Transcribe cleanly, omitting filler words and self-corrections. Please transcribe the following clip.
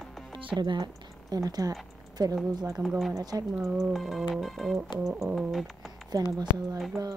Sit back and attack. Finna lose like I'm going attack mode. Finna bust it like.